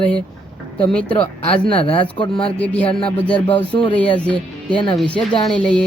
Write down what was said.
રહે. તો મિત્રો, આજના રાજકોટ માર્કેટ યાર્ડના બજાર ભાવ શું રહ્યા છે તેના વિશે જાણી લઈએ.